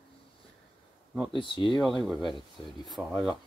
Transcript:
Not this year, I think we've had it 35.